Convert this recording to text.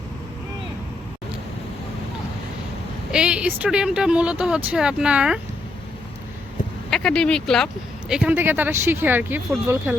এই স্টেডিয়ামটা মূলত হচ্ছে আপনার একাডেমি ক্লাব, এখান থেকে তারা শিখে আর কি ফুটবল খেলা।